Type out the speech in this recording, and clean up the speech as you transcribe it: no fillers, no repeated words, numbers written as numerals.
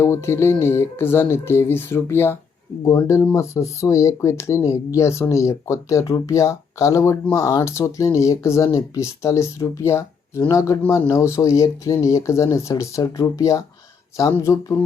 90થી લઈને 1023 રૂપિયા. ગોંડલમાં 621થી લઈને 1171 રૂપિયા. કાલાવડમાં 800થી લઈને 1045 રૂપિયા. જુનાગઢમાં 901થી લઈને 1067 રૂપિયા. જામજોધપુરમાં.